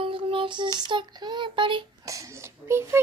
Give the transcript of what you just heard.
Mouse is stuck. Come here, buddy. Be free.